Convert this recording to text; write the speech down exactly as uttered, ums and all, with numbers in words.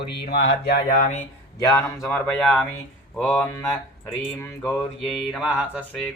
नमः ध्यायामि, ध्यानं समर्पयामि। ॐ ह्रीं गौर्यै नमः। सश्री।